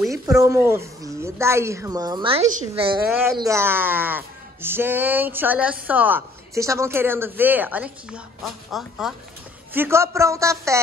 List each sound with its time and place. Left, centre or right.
0.3 s speech: centre
3.1 s speech: centre